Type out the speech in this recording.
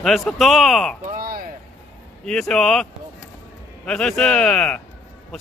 ナイスカット。いいですよ。ナイスナイス。